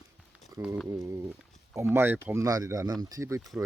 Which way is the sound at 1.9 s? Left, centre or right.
Right.